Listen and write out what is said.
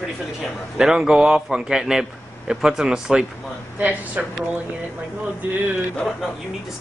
Pretty for the camera. They don't go off on catnip. It puts them to sleep. Come on. They actually start rolling in it like, oh, dude. No, no, you need to.